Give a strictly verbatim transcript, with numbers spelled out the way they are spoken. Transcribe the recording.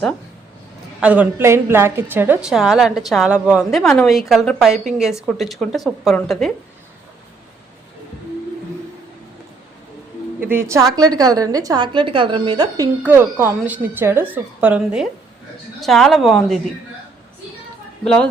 అదిగోండి, plain black ఇచ్చాడు. చాలా అంటే చాలా బాగుంది. మనం ఈ కలర్ పైపింగ్ వేసి కుట్టించుకుంటే సూపర్ ఉంటుంది. ఇది చాక్లెట్ కలర్ అండి. చాక్లెట్ కలర్ మీద పింక్ కాంబినేషన్ ఇచ్చాడు. సూపర్ ఉంది, చాలా బాగుంది ఇది బ్లౌజ్.